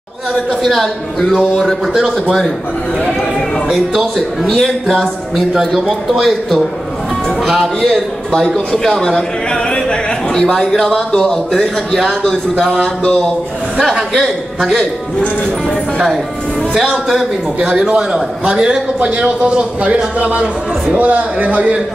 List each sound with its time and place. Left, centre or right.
0.5 s a man's voice: centre
1.3 s a man's voice: centre
3.7 s a man's voice: centre
7.8 s a man's voice: centre
14.6 s a man's voice: centre
16.9 s a man's voice: centre
17.6 s a man's voice: centre